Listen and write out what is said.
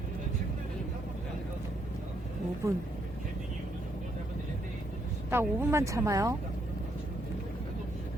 5분. 딱 5분만 참아요.